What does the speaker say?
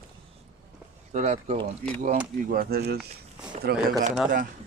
Dodatkową igłą. Igła też jest trochę jaka cena? warta.